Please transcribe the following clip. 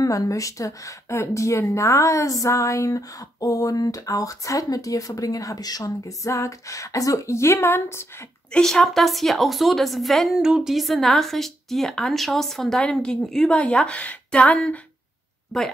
Man möchte dir nahe sein und auch Zeit mit dir verbringen, habe ich schon gesagt. Also jemand, ich habe das hier auch so, dass wenn du diese Nachricht dir anschaust von deinem Gegenüber, ja, dann bei